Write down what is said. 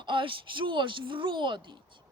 А що ж вродить?